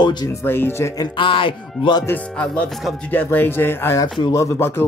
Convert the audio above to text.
Origins, ladies and I love this. I love this cover to death, ladies and I absolutely love it. Baku.